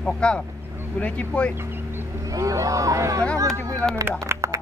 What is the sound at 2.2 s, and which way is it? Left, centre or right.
Speech, right.